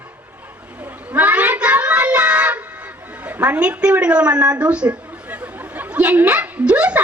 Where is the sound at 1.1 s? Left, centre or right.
Right.